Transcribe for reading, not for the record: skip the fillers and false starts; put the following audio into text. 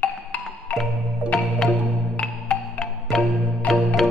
(no speech)